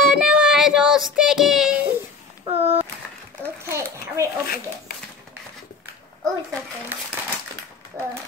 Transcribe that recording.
Noah, it's all sticky. Oh. Okay, how do I open this? Oh, it's open.